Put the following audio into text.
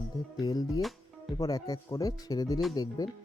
মধ্যে তেল দিয়ে এরপর এক এক করে ছেড়ে দিলেই দেখবেন।